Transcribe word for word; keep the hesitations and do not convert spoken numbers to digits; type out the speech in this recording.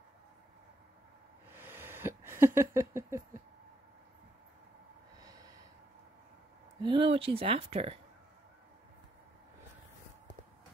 I don't know what she's after.